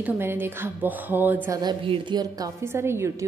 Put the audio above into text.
तो मैंने देखा बहुत ज़्यादा भीड़ थी और काफ़ी सारे यूट्यूब।